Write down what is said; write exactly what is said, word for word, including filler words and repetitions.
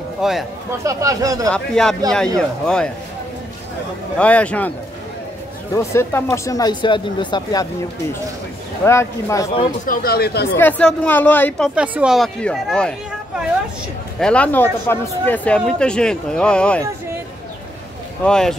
Olha. Mostra pra Janda. A piabinha aí, ó. Olha. Olha, Janda. Você tá mostrando aí, seu Edinho, essa piabinha, o peixe. Olha aqui mais. Agora vamos buscar o galeto agora. Esqueceu de um alô aí para o pessoal aqui, ó. Olha. Aí, rapaz, oxe. Ela anota para não esquecer, é muita gente, olha, olha. Olha.